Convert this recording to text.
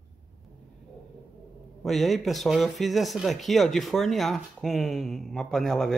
E aí, pessoal, eu fiz essa daqui, ó, de fornear com uma panela velha.